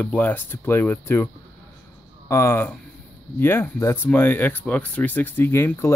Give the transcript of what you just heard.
A blast to play with too. Yeah, that's my Xbox 360 game collection.